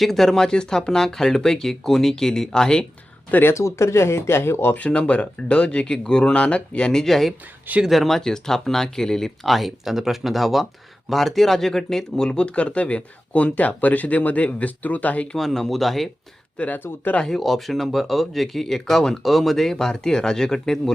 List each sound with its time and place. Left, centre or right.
0.0 s speech: centre
3.5 s speech: left
4.7 s speech: left
7.0 s speech: centre; by 15.3 s left
15.4 s speech: centre
16.6 s speech: left
17.2 s speech: centre